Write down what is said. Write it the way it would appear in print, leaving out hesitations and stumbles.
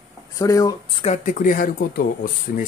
それを使ってくれはることをお勧め。